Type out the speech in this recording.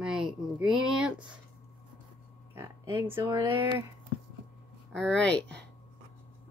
My ingredients. Got eggs over there. All right.